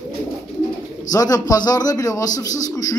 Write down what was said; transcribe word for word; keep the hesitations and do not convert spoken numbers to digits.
Zaten pazarda bile vasıfsız kuş.